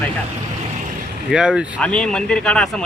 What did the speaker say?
आहे का? याविषयी आम्ही मंदिर काढा असं.